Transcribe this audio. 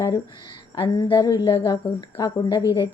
అందరూ ఇలా కాకుండా వీరైతే.